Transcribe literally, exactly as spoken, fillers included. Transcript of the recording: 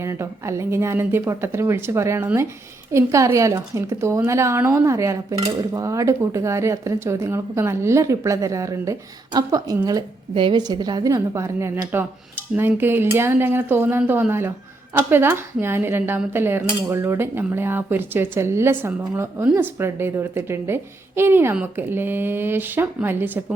കേട്ടോ. അല്ലെങ്കിൽ ഞാൻ എന്ത് പൊട്ടത്തിന് വിളിച്ച് പറയണമെന്ന് എനിക്കറിയാലോ, എനിക്ക് തോന്നലാണോ എന്നറിയാലോ. അപ്പോൾ എന്റെ ഒരുപാട് കൂട്ടുകാർ അത്തരം ചോദ്യങ്ങൾക്കൊക്കെ നല്ല റിപ്ലൈ തരാറുണ്ട്. അപ്പോൾ നിങ്ങൾ ദയവ് ചെയ്തിട്ട് അതിനൊന്ന് പറഞ്ഞു തരണം കേട്ടോ. എന്നാൽ എനിക്ക് ഇല്ലാന്നുണ്ടെങ്കിൽ അങ്ങനെ തോന്നാൻ തോന്നാലോ. അപ്പോൾ ഇതാ ഞാൻ രണ്ടാമത്തെ ലെയറിന് മുകളിലൂടെ നമ്മളെ ആ പൊരിച്ച് വെച്ച എല്ലാ സംഭവങ്ങളും ഒന്ന് സ്പ്രെഡ് ചെയ്ത് കൊടുത്തിട്ടുണ്ട്. ഇനി നമുക്ക് ലേശം മല്ലിച്ചപ്പും.